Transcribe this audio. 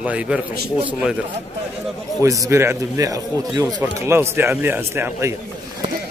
الله يبارك الخوت والله يبارك. خويا الزبيري عنده مليح الخوت اليوم تبارك الله، وسلعه مليحة، سلعه نقية.